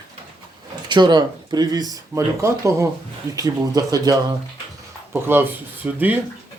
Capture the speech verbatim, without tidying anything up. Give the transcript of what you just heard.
Вчора привіз малюка того, який був доходяга, поклав сюди.